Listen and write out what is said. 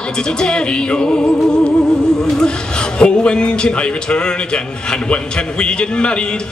Diddle-derry-o. Oh, when can I return again? And when can we get married?